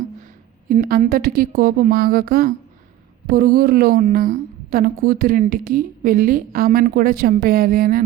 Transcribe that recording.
అంతటికీ కోపం ఆగక పొరుగురులో ఉన్న తన కూతురింటికి వెళ్ళి ఆమెను కూడా చంపేయాలి అని.